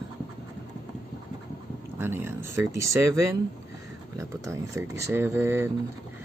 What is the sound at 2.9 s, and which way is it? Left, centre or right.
Speech, right.